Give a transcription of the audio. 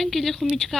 Для хомячка.